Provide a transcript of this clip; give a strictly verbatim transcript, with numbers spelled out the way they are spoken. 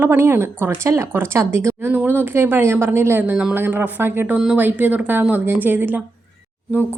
പണിയാണ്. കുറച്ചല്ല, കുറച്ചധികം. നൂറ് നോക്കി കഴിയുമ്പോഴാണ് ഞാൻ പറഞ്ഞില്ലായിരുന്നു നമ്മളങ്ങനെ റഫാക്കിയിട്ട് ഒന്ന് വൈപ്പ് ചെയ്ത് കൊടുക്കാമെന്നോ, അത് ഞാൻ ചെയ്തില്ല. നോക്കൂ.